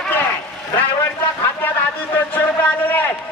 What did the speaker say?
ड्रायव्हरच्या खात्यात आधी 200 रुपये आलेले आहेत.